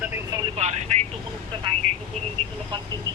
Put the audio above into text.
Dating sa Olivares, na tumunog sa tangke ko pero hindi ko napansin.